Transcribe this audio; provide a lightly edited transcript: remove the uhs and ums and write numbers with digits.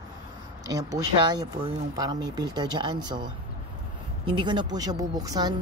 Ayan po siya. Ayan po yung parang may filter dyan. So, hindi ko na po siya bubuksan.